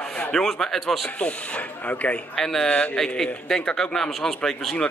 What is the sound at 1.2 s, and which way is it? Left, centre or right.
Speech, left.